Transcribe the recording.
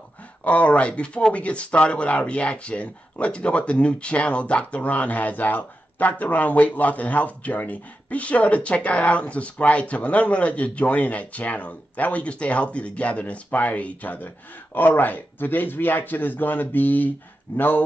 All right, before we get started with our reaction, I'll let you know about the new channel Dr. Ron has out, Dr. Ron Weight Loss and Health Journey. Be sure to check that out and subscribe to him. And let him know that you're joining that channel. That way you can stay healthy together and inspire each other. All right, today's reaction is going to be No.